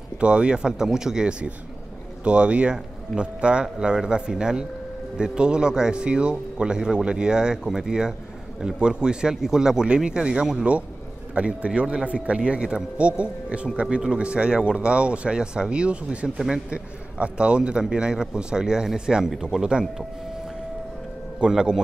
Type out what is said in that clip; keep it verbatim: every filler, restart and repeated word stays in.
Todavía falta mucho que decir. Todavía no está la verdad final de todo lo acaecido con las irregularidades cometidas en el Poder Judicial y con la polémica, digámoslo, al interior de la Fiscalía, que tampoco es un capítulo que se haya abordado o se haya sabido suficientemente hasta dónde también hay responsabilidades en ese ámbito. Por lo tanto, con la